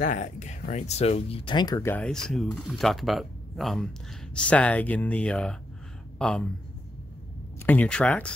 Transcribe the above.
Sag, right? So you tanker guys who talk about sag in the in your tracks.